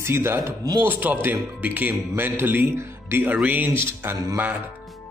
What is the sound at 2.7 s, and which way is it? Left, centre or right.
Music, right.